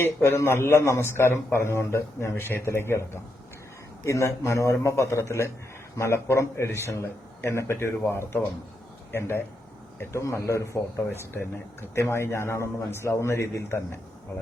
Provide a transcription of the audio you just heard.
ഒരു നല്ല നമസ്കാരം പറഞ്ഞുകൊണ്ട് ഞാൻ വിഷയത്തിലേക്ക് കിടക്കാം. ഇന്ന് മനോരമ പത്രത്തിൽ മലപ്പുറം എഡിഷനിൽ എന്നെപ്പറ്റി ഒരു വാർത്ത വന്നു. എന്റെ ഏറ്റവും നല്ലൊരു ഫോട്ടോ വെച്ചിട്ട് തന്നെ കൃത്യമായി ഞാനാണെന്ന് മനസ്സിലാവുന്ന രീതിയിൽ തന്നെ.